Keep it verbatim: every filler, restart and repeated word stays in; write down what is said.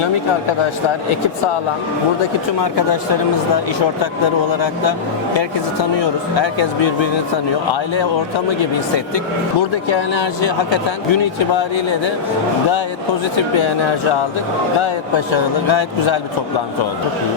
Dinamik arkadaşlar, ekip sağlam. Buradaki tüm arkadaşlarımızla, iş ortakları olarak da herkesi tanıyoruz. Herkes birbirini tanıyor. Aile ortamı gibi hissettik. Buradaki enerji hakikaten gün itibariyle de gayet pozitif bir enerji aldık. Gayet başarılı, gayet güzel bir toplantı oldu.